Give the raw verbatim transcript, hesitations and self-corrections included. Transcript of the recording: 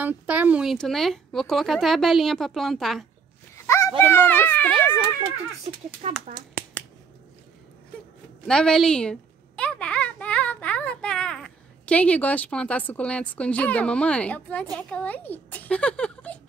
Plantar muito, né? Vou colocar até a Belinha pra plantar. Vai demorar uns três anos pra tudo isso aqui acabar. Né, Belinha? Eba, eba, eba, eba. Quem que gosta de plantar suculenta escondida da mamãe? Eu plantei aquela ali.